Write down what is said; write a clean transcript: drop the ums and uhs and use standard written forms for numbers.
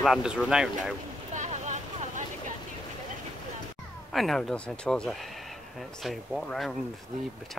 Land has run out now. I now done Sentosa. It's a walk round the